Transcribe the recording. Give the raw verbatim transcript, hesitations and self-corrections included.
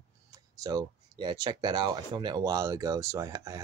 So yeah, check that out. I filmed it a while ago, so I, I